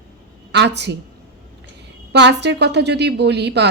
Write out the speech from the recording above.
আছে। পাস্টের কথা যদি বলি,